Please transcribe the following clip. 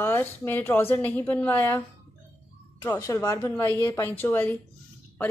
और मैंने ट्राउज़र नहीं बनवाया, शलवार बनवाई है पाइंचो वाली। और।